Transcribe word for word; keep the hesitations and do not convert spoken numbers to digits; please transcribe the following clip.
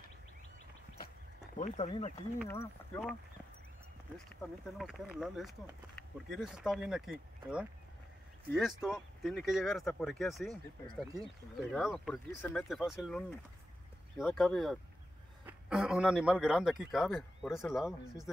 Hoy también aquí, ¿ah? ¿Qué va? Esto también tenemos que arreglarle esto, porque eso está bien aquí, ¿verdad? Y esto tiene que llegar hasta por aquí así, hasta aquí, pegado, porque aquí se mete fácil un, ya cabe un animal grande aquí cabe, por ese lado. Así es de